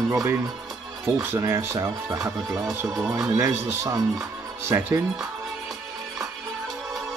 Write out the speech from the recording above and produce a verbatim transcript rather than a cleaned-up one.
Robin forcing herself to have a glass of wine, and there's the sun setting.